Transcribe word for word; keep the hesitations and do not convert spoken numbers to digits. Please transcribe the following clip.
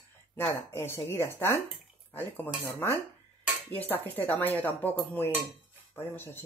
Nada, enseguida están, ¿vale? Como es normal. Y estas que este tamaño tampoco es muy... Ponemos así.